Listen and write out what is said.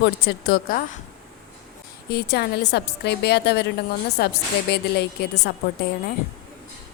പൊടിച്ചെടുത്ത് വെക്കാം. ഈ channel subscribe ചെയ്യാത്തവരുണ്ടെങ്കിൽ ഒന്ന് സബ്സ്ക്രൈബ് ചെയ്ത് ലൈക്ക് ചെയ്ത് സപ്പോർട്ട് ചെയ്യണേ.